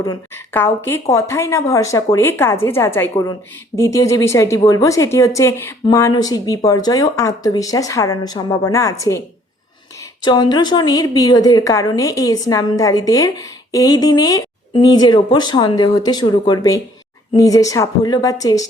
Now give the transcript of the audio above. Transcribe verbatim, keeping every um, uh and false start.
করুন। কাউকে কথাই না ভরসা করে কাজে যাচাই করুন। দ্বিতীয় যে বিষয়টি বলবো সেটি হচ্ছে মানসিক বিপর্যয় ও আত্মবিশ্বাস হারানোর সম্ভাবনা আছে। চন্দ্র শনির বিরোধের কারণে এস নামধারীদের এই দিনে নিজের ওপর সন্দেহ হতে শুরু করবে। নিজের সাফল্য বা চেষ্টা।